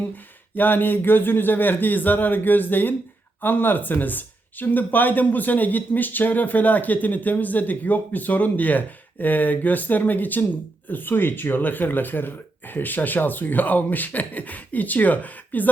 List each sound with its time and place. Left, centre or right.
0.5 s speech: left